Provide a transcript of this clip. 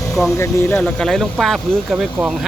กองจากนี้แล้วเราก็ไหลลงป่าผือก็ไปกอง